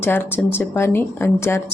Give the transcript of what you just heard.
4 चमचे पाणी आणि 4.